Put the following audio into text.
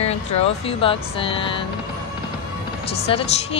And throw a few bucks in. Just at a chance.